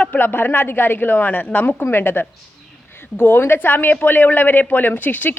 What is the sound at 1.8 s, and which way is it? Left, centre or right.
A woman's voice, left.